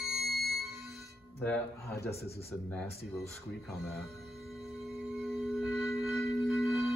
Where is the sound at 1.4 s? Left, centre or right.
Centre.